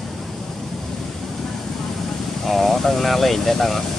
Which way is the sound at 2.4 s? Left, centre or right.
Centre.